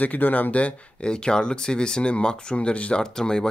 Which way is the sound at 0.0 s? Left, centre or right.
Left.